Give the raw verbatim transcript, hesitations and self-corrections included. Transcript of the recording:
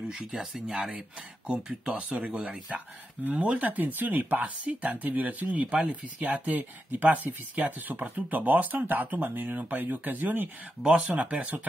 Riusciti a segnare con piuttosto regolarità. Molta attenzione ai passi, tante violazioni di palle fischiate, di passi fischiate soprattutto a Boston. Tatum almeno in un paio di occasioni. Boston ha perso.